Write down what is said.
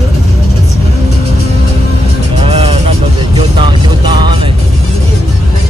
ད་འགྲོ་དེ་སྐྱོ་སྟངས་སྐྱོ་སྟངས་ནས།